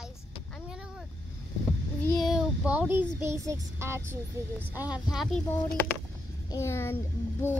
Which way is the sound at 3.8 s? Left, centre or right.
Centre.